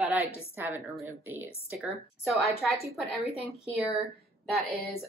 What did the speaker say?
But I just haven't removed the sticker. So I tried to put everything here that is